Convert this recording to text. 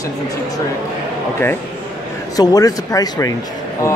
Infancy Trick. Okay. So what is the price range?